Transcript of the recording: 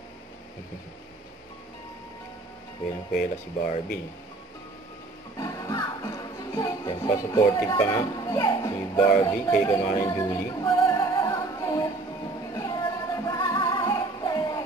Kwelang-kwela si Barbie. Yan pa, supportive pa nga si Barbie kay Kumaring Julie.